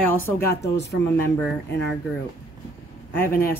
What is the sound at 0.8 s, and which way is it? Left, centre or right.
Speech, left.